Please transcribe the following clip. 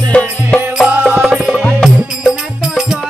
वाली।